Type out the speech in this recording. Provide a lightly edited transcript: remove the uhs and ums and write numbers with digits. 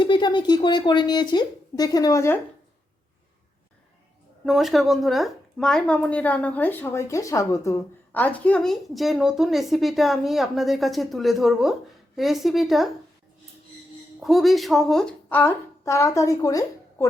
রেসিপিটা আমি কি করে করে নিয়েছি দেখে নেওয়া যাক। নমস্কার বন্ধুরা, মায়ের মামনির রান্নাঘরে সবাইকে স্বাগত। আজকে আমি যে নতুন রেসিপিটা আমি আপনাদের কাছে তুলে ধরব, রেসিপিটা খুবই সহজ আর তাড়াতাড়ি করে।